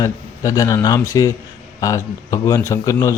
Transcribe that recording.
દાદાના નામ છે. આ ભગવાન શંકરનો.